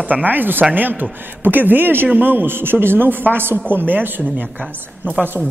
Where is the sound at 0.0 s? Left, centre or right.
Right.